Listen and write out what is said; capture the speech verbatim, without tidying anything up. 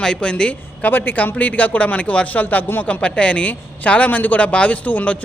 అయిపోయింది కాబట్టి కంప్లీట్గా కూడా మనకి వర్షాలు తగ్గుముఖం పట్టాయని చాలామంది కూడా భావిస్తూ ఉండొచ్చు.